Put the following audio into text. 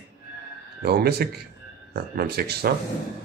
لو مسك، ما مسكش صح؟